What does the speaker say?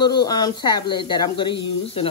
Little tablet that I'm gonna use, and